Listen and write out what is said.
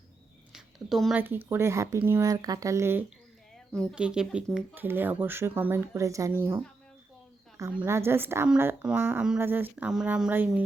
তো তোমরা কি করে happy new year কাটালে, কে কে পিকনিক খেলে অবশ্যই কমেন্ট করে জানিও। আমরা জাস্ট আমরাই মিলে।